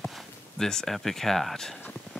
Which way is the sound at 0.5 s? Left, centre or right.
Centre.